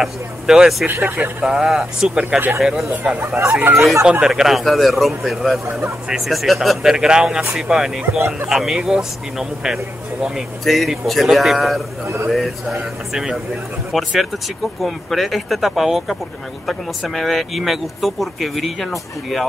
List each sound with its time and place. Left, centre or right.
0.0 s speech: centre
1.0 s speech: right
1.4 s speech: centre
3.3 s speech: right
4.0 s speech: centre
4.3 s speech: centre
13.1 s speech: centre
13.9 s speech: centre